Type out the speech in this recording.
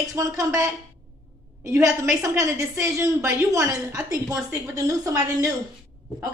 Ex want to come back. You have to make some kind of decision, but you want to, I think you want to stick with the new, somebody new.